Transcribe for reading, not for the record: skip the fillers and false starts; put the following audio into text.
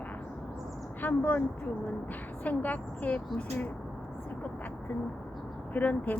한 번쯤은 다 생각해 보실 것 같은 그런.